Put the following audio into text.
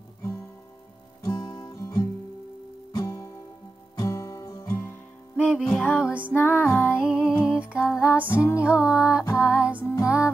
Maybe I was naive, got lost in your eyes and never.